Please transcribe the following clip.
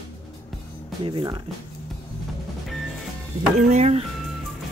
Maybe not. Is it in there?